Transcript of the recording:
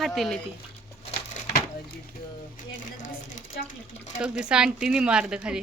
खातेले ती. तो ती सांडती नाही मार्द खाली.